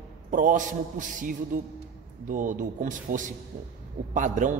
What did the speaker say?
Próximo possível do como se fosse o padrão.